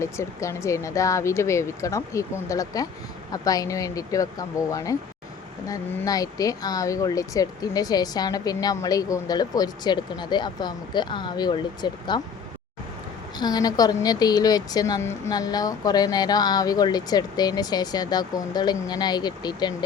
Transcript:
കൊള്ളിച്ചെടുക്കുകയാണ് ചെയ്യുന്നത്. ആവിയിൽ വേവിക്കണം ഈ കൂന്തളൊക്കെ. അപ്പോൾ അതിന് വേണ്ടിയിട്ട് വെക്കാൻ പോവാണ്. നന്നായിട്ട് ആവി കൊള്ളിച്ചെടുത്തതിന്റെ ശേഷമാണ് പിന്നെ നമ്മൾ ഈ കൂന്തൽ പൊരിച്ചെടുക്കുന്നത്. അപ്പോൾ നമുക്ക് ആവി കൊള്ളിച്ചെടുക്കാം. അങ്ങനെ കുറഞ്ഞ തീയിൽ വെച്ച് നല്ല കുറേ നേരം ആവി കൊള്ളിച്ചെടുത്തതിന് ശേഷം അതാ കൂന്തൽ ഇങ്ങനെ ആയി കിട്ടിയിട്ടുണ്ട്.